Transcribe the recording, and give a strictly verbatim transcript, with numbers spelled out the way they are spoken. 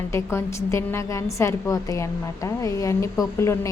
అంటే కొంచెం తిన్నా కానీ సరిపోతాయి అన్నమాట. ఇవన్నీ పప్పులు ఉన్నాయి.